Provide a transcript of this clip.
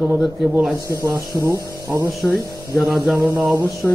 তোমাদের কেবল আজকে ক্লাস শুরু। অবশ্যই যারা জানো না অবশ্যই।